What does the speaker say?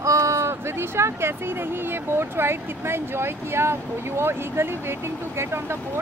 Vidisha, कैसी रही ये बोट राइड, कितना एंजॉय किया? You are eagerly waiting to get on the boat.